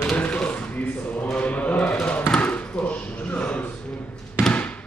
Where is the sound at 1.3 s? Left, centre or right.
Left.